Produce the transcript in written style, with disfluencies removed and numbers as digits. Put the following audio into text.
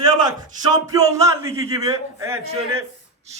Bak, Şampiyonlar Ligi gibi. Evet, şöyle.